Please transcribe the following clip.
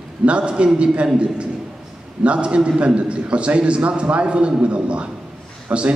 Not independently. Not independently. Hussein is not rivaling with Allah. Hussein